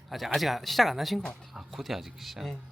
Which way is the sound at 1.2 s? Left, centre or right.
Centre.